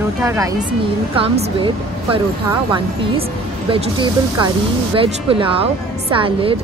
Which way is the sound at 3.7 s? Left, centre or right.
Centre.